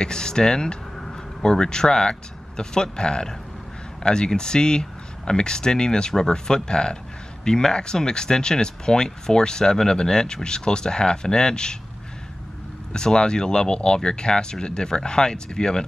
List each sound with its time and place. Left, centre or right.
0.0 s speech: centre
12.9 s speech: left